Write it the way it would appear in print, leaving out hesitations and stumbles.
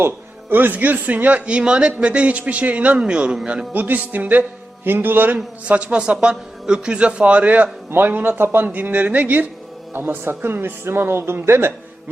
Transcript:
Ol. Özgürsün ya, iman etme de hiçbir şeye inanmıyorum yani. Budistim de Hinduların saçma sapan öküze, fareye, maymuna tapan dinlerine gir. Ama sakın Müslüman oldum deme.